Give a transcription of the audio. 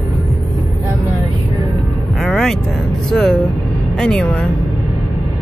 I'm not sure. Alright then. So, anyway.